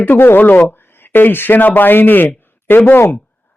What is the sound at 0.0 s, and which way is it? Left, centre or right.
Speech, left.